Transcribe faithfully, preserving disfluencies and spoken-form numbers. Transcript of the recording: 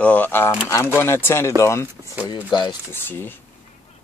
So um, I'm gonna turn it on for you guys to see.